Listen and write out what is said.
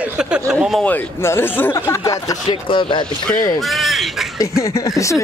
I'm on my way. No, this You got the shit club at the crib.